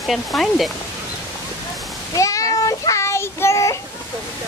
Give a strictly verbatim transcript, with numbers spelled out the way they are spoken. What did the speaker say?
Can find it. Brown tiger.